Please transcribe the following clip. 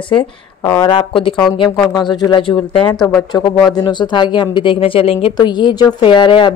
से, और आपको दिखाऊंगी हम कौन कौन सा झूला झूलते हैं। तो बच्चों को बहुत दिनों से था कि हम भी देखने चलेंगे। तो ये जो फेयर है।